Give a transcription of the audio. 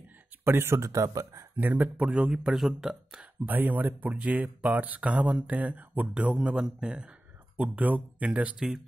परिशुद्धता पर। निर्मित पुर्जों की परिशुद्धता, भाई हमारे पुर्जे पार्ट्स कहाँ बनते हैं? उद्योग में बनते हैं। उद्योग इंडस्ट्री।